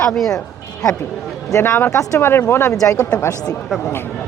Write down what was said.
আমি হ্যাপি যে না, আমার কাস্টমারের মন আমি জয় করতে পারছি।